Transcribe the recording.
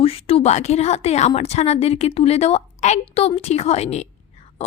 দুষ্টু বাঘের হাতে আমার ছানাদেরকে তুলে দেওয়া একদম ঠিক হয়নি।